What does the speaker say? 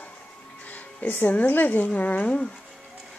is in the living room.